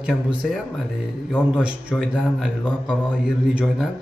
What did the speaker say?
Bo'lsa ham haligi yondosh joydan, haligi loyqaroq yerli joydan.